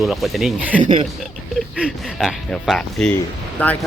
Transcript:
หรอกว่าจะนิ่ง อ่ะเดี๋ยวฝากพี่ ได้ครับ